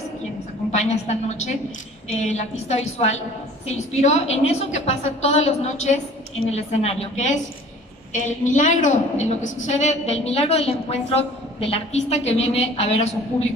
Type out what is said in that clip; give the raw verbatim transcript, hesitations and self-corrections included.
Quien nos acompaña esta noche, eh, el artista visual, se inspiró en eso que pasa todas las noches en el escenario, que es el milagro, en lo que sucede del milagro del encuentro del artista que viene a ver a su público.